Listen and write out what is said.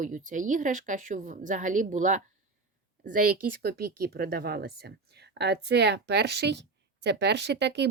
Ця іграшка, що взагалі була за якісь копійки продавалася. Це перший такий.